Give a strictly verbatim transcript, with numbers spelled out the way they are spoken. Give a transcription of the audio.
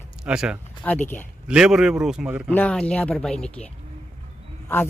अच्छा। अद क्या लेबर वेबर ओस मगर? ना, लेबर बन कह।